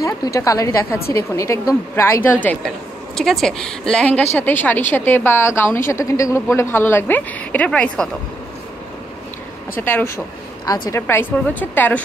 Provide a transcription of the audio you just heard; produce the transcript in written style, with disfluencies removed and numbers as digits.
হ্যাঁ, দুইটা কালারই দেখাচ্ছি। দেখুন, এটা একদম ব্রাইডাল টাইপের, ঠিক আছে? লেহেঙ্গার সাথে, শাড়ির সাথে বা গাউনের সাথে কিন্তু এগুলো পরলে ভালো লাগবে। এটার প্রাইস কত? আচ্ছা, 1300। আচ্ছা, এটার প্রাইস পড়বে হচ্ছে 1300।